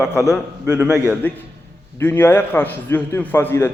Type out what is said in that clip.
Alakalı bölüme geldik. Dünyaya karşı zühdün fazileti.